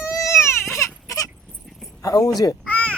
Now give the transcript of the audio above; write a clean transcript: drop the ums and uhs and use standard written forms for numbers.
આવું છે.